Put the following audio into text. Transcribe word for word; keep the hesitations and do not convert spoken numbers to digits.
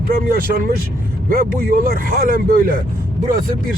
Deprem yaşanmış ve bu yollar halen böyle. Burası bir